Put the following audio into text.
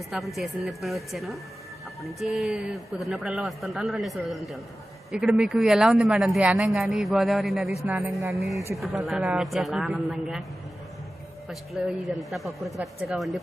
స్థాపన చేసినప్పుడు వచ్చాను. అప్పటి నుంచి కుదిరినప్పుడల్లా వస్తుంటాను, 2 రోజులు ఉంటే వెళ్తాను. ఇక్కడ మీకు ఎలా ఉంది మేడం ధ్యానం కానీ, గోదావరి నది స్నానం కానీ, చుట్టుపక్కల చాలా ఆనందంగా. ఫస్ట్లో ఇదంతా ప్రకృతి పచ్చగా ఉండి.